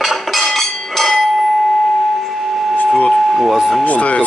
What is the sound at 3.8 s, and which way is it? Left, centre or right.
Speech, left.